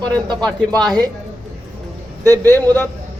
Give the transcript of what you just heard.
पर्यंत पाठिंबा आहे. ते बेमुदत.